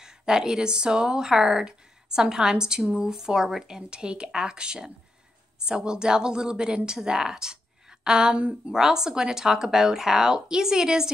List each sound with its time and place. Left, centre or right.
0.0 s speech: centre
8.4 s speech: right
8.7 s speech: centre